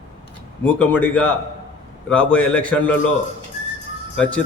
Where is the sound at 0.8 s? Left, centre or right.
Centre.